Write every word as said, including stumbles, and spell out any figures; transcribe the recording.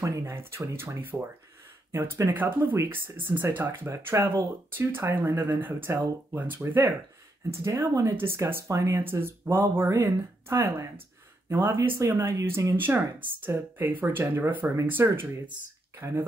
twenty-ninth, twenty twenty-four. Now, it's been a couple of weeks since I talked about travel to Thailand and then hotel once we're there. And today I want to discuss finances while we're in Thailand. Now, obviously, I'm not using insurance to pay for gender-affirming surgery. It's kind of